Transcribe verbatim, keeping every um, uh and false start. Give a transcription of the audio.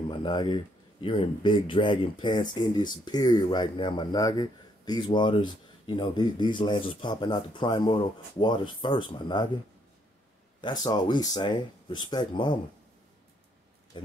My naga. You're in big dragon pants, Indian Superior right now, my naga. These waters, you know, these, these lands was popping out the primordial waters first, my naga. That's all we saying. Respect mama.